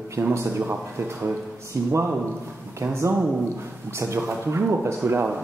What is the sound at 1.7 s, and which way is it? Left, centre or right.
Speech, right.